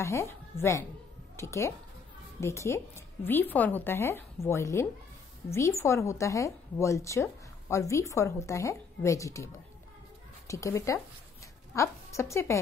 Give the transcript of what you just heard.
है वैन। ठीक है, देखिए we for होता है violin, we for होता है वल्चर और we for होता है वेजिटेबल। ठीक है बेटा, अब सबसे पहले।